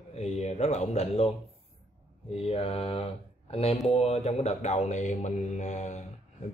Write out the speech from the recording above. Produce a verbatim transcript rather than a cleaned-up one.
thì rất là ổn định luôn. Thì uh, anh em mua trong cái đợt đầu này mình uh,